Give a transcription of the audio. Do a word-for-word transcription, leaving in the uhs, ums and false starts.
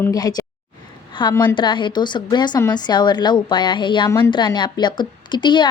घ्यायचे. हा मंत्र आहे तो सगळ्या समस्यावरला उपाय आहे. या मंत्राने आपल्या कितीही.